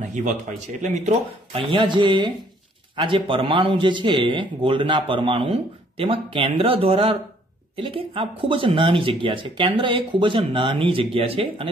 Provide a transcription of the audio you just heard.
નહિવત હોય છે. એટલે મિત્રો, અહીંયા જે આ જે પરમાણુ જે છે, ગોલ્ડના પરમાણુ, તેમાં કેન્દ્ર દ્વારા, એટલે કે આ ખૂબ જ નાની જગ્યા છે, કેન્દ્ર એ ખૂબ જ નાની જગ્યા છે અને